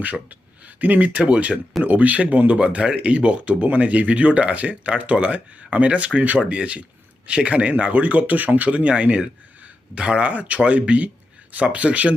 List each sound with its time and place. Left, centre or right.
0.0 s speech: right
9.6 s a sound: right
10.0 s speech: right
10.2 s speech: right